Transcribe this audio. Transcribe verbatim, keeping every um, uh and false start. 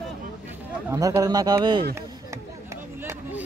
अंदर करना का बे।